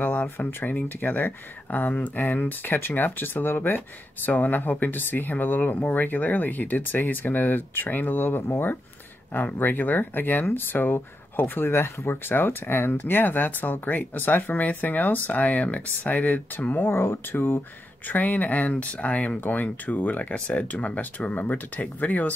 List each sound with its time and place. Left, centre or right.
0.0 s speech: left
16.9 s speech: left